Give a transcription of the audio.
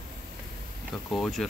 Također.